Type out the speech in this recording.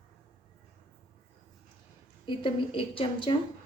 इथं मी 1 चमचा.